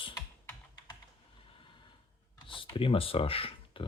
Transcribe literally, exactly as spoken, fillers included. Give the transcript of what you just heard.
Stream S H.